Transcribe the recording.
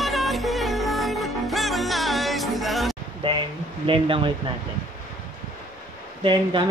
Then, blend lang ulit natin. Then, gamit